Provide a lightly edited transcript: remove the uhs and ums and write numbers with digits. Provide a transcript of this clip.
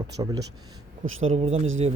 Oturabilir. Kuşları buradan izleyebilir.